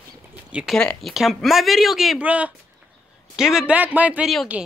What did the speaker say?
You can't, my video game, bruh. Give it back my video game.